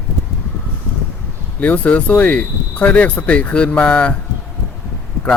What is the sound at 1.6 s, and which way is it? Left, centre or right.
Speech, left.